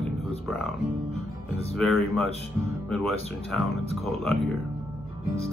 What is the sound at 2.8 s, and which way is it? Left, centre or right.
Speech, centre.